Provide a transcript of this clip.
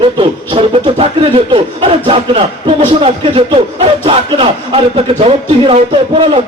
হতো, সর্বোচ্চ চাকরি যেত, আরে যাক না, প্রমোশন আটকে যেত, আরে যাক না, আরে তাকে জবাবদিহির আওতায় পড়া লাগতো।